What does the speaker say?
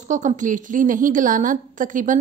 उसको कम्प्लीटली नहीं गलाना, तकरीबन।